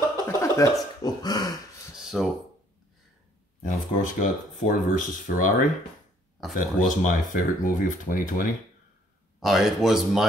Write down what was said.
That's cool. So, and of course, got Ford versus Ferrari. That was my favorite movie of 2020. It was my